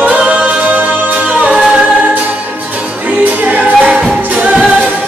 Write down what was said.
We can just.